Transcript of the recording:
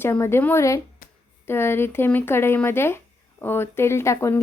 त्याच्यामध्ये मुरेल. तर इथे मी कढईमध्ये तेल टाकून.